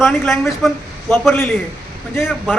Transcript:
पौराणिक लँग्वेज पण वापरलेली आहे. म्हणजे.